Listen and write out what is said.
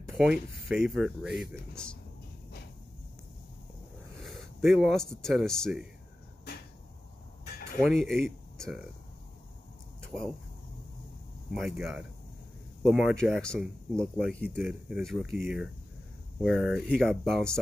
Point favorite Ravens. They lost to Tennessee 28-12. My God. Lamar Jackson looked like he did in his rookie year, where he got bounced